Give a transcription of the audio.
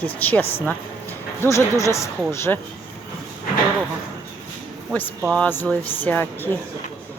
Чесно. Дуже-дуже схоже. Дорого. Ось пазли всякі.